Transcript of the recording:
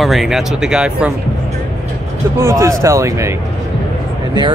That's what the guy from the booth is telling me. And there